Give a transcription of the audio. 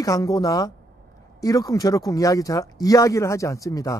광고나 이러쿵 저러쿵 이야기를 하지 않습니다.